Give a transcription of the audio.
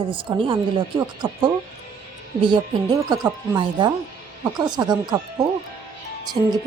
తీసుకొని అందులోకి ఒక కప్పు బియ్యపిండి, ఒక కప్పు మైదా, ఒక సగం కప్పు శనగపిండి.